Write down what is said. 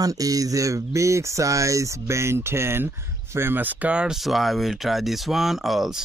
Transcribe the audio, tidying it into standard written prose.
Is a big size Ben 10 famous card, so I will try this one also.